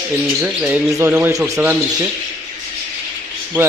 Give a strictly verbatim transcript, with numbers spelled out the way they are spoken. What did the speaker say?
Elinizi ve elinizde oynamayı çok seven bir dişi. Bu.